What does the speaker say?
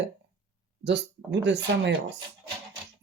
Буде самий раз.